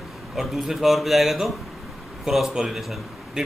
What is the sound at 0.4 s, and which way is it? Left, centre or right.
A man's voice, centre.